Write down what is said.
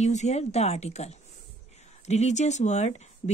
Use here the article. Religious word.